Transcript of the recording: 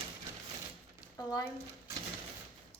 Лайм.